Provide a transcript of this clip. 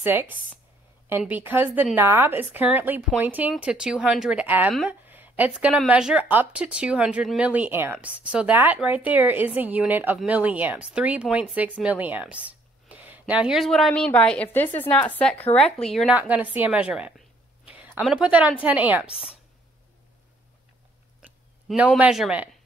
And because the knob is currently pointing to 200 M, it's going to measure up to 200 milliamps. So that right there is a unit of milliamps, 3.6 milliamps. Now here's what I mean by if this is not set correctly, you're not going to see a measurement. I'm going to put that on 10 amps. No measurement.